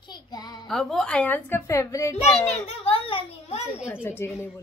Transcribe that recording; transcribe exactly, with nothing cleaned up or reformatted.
अब वो अयांश का फेवरेट है। नहीं नहीं बोलना नहीं बोलना। अच्छा ठीक है, नहीं बोल।